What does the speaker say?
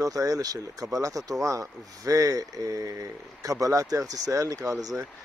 האלה של קבלת התורה וקבלת ארץ ישראל נקרא לזה.